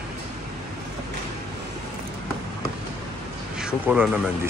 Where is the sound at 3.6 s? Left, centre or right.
Centre.